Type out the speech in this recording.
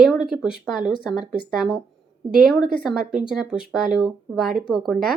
దేవుడికి పుష్పాలు సమర్పిస్తాము. దేవుడికి సమర్పించిన పుష్పాలు వాడిపోకుండా.